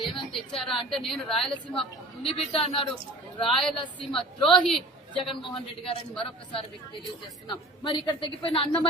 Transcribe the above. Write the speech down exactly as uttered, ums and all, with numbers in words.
ఏమైనా తెచ్చారా అంటే నేను రాయలసీమ పులిబిడ్డ అన్నారు. రాయలసీమ ద్రోహి జగన్మోహన్ రెడ్డి గారని మరొకసారి మీకు తెలియజేస్తున్నాం. మరి ఇక్కడ తెగిపోయిన అన్నమయ్య.